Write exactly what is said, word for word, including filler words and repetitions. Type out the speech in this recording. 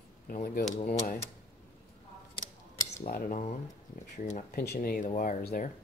It only goes one way. Slide it on. Make sure you're not pinching any of the wires there.